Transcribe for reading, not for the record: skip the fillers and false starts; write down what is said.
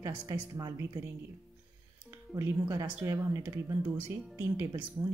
रस का इस्तेमाल भी करेंगे। और लीमू का रस जो है वो हमने तकरीबन 2 से 3 टेबल स्पून।